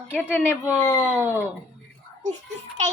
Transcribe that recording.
কেটে নেব।